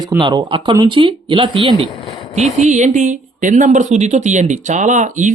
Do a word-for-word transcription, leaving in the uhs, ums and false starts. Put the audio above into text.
వేసుకున్నారో అక్కడ నుంచి ఇలా తీయండి. తీసి ఏంటి టెన్ నెంబర్ సూదితో తీయండి. చాలా ఈజీ.